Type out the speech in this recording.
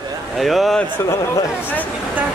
Ayun, salamat.